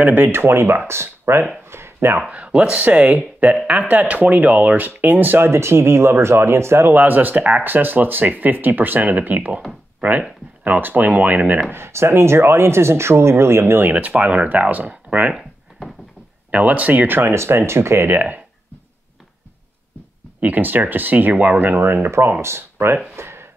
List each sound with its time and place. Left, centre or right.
0.0 s speech: right
1.7 s a sound: right
2.2 s speech: right
5.5 s speech: right
7.0 s speech: right
10.6 s speech: right
11.7 s speech: right
16.5 s speech: right
17.2 s speech: right
20.3 s speech: right
23.1 s a sound: right